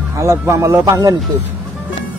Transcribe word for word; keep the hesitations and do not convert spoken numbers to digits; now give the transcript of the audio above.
Halak ba malapanggan itu.